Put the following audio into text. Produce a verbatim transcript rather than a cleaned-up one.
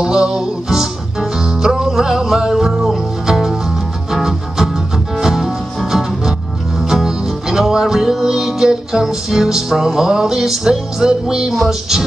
Loads thrown round my room. You know, I really get confused from all these things that we must choose.